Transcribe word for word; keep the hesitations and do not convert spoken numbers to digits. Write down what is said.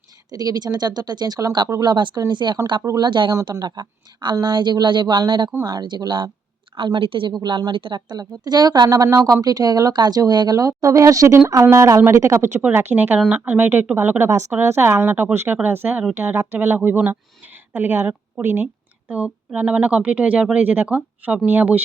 তো এদিকে বিছানা চাদরটা চেঞ্জ করলাম, কাপড়গুলো ভাঁজ করে নিছি। এখন কাপড়গুলো জায়গা মতন রাখা, আলনায় যেগুলো যাবো আলনায় রাখুম, আর যেগুলা আলমারিতে যাবো ওগুলো আলমারিতে রাখতে লাগবো। তো যাই হোক, রান্নাবান্নাও কমপ্লিট হয়ে গেল, কাজও হয়ে গেল। তবে আর সেদিন আলনা আর আলমারিতে কাপড় চোপড় রাখি নাই, কারণ আলমারিটা একটু ভালো করে ভাঁজ করা আছে আর আলনাটাও পরিষ্কার করা আছে, আর ওইটা রাত্রেবেলা হইব না, তাহলে আর করি নাই। তো রান্নাবান্না কমপ্লিট হয়ে যাওয়ার পরে এই যে দেখো সব নিয়ে বসে।